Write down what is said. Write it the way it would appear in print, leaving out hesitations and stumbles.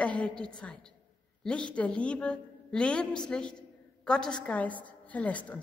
Erhellt die Zeit. Licht der Liebe, Lebenslicht, Gottes Geist verlässt uns.